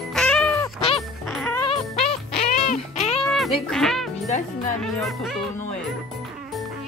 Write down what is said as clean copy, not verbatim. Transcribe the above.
猫、身だしなみを整える。